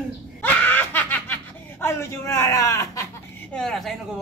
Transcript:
Aduh, lucu banget. Ya, rasain gua.